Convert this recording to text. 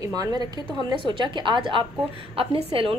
ईमान में रखे। तो हमने सोचा कि आज आपको अपने सैलून।